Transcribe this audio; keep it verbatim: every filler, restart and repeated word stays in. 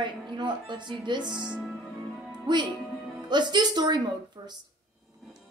Alright, you know what? Let's do this. Wait, let's do story mode first.